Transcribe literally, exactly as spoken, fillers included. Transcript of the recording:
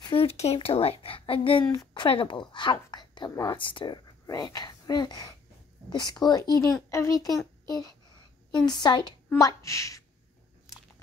Food came to life. An incredible hunk. The monster ran around the school eating everything in, in sight. Munch.